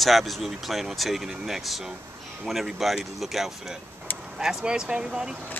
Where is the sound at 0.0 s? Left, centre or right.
Centre.